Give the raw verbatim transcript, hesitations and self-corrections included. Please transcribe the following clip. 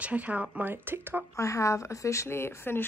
Check out my TikTok. I have officially finished.